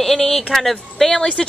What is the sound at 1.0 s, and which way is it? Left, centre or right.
Speech, centre.